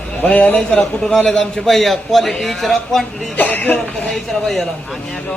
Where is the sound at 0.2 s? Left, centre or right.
Left.